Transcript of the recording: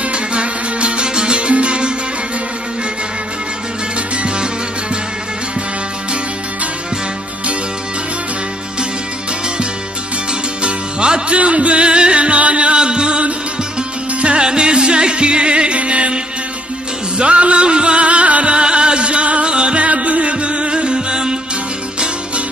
Hatim bin ana gund tenê sekînim, zalim vara jare bibim.